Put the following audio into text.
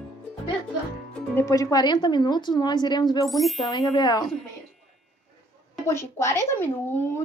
Apertar. E depois de 40 minutos nós iremos ver o bonitão, hein, Gabriel? Isso mesmo. Depois de 40 minutos.